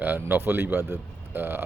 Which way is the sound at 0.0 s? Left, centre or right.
Right.